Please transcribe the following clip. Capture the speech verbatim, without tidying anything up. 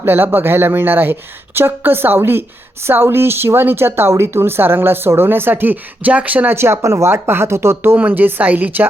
आपल्याला बघायला मिळणार आहे. चक्क सावली सावली शिवानीच्या तावडीतून सारंगला सोडवण्यासाठी ज्या क्षणाची आपण वाट पाहत होतो, तो म्हणजे सायलीच्या.